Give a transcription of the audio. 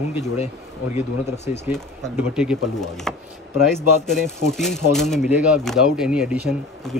के जोड़े और ये दोनों तरफ से इसके दुपट्टे के पल्लू आ गए। प्राइस बात करें 14,000 में मिलेगा without any addition, क्योंकि।